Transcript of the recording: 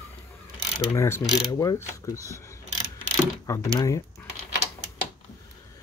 Don't ask me who that was, because I'll deny it.